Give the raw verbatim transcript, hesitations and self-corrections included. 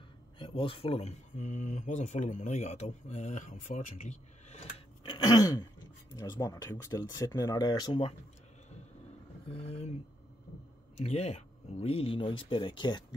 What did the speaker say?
It was full of them. Mm, wasn't full of them when I got it though, uh, unfortunately. There's one or two still sitting in there somewhere. Um, yeah, really nice bit of kit.